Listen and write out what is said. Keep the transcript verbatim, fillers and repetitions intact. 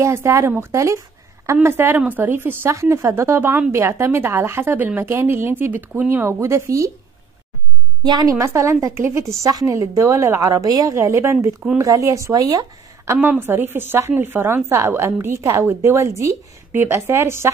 ليها سعر مختلف. اما سعر مصاريف الشحن فده طبعا بيعتمد على حسب المكان اللي انتي بتكوني موجودة فيه. يعني مثلا تكلفة الشحن للدول العربية غالبا بتكون غالية شوية، اما مصاريف الشحن لفرنسا أو أمريكا أو الدول دي بيبقى سعر الشحن.